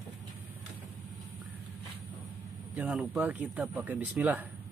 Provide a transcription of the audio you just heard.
Jangan lupa kita pakai bismillah.